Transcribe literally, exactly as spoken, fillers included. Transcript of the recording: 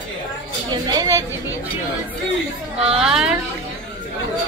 Yelena, Demetrius, Mark.